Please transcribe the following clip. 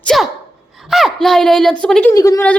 যা। লা ইলাহা ইল্লাল্লাহ, সুবহানাকা ইন্নী কুনতু মিনাজ।